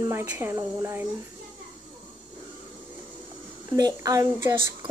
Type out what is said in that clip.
My channel when I'm just